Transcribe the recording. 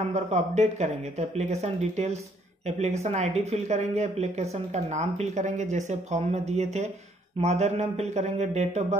Number को update करेंगे। तो application details, application ID fill करेंगे, एप्लीकेशन का नाम फिल करेंगे जैसे फॉर्म में दिए थे, mother name fill करेंगे, date of birth.